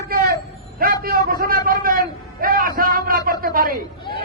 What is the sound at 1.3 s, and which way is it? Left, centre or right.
A man's voice, right.